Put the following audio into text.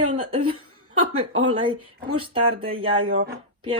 Mamy olej, musztardę, jajo, pieprz.